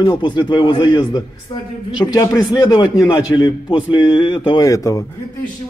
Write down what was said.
Понял, после твоего заезда. Кстати, Чтоб тебя преследовать не начали после этого.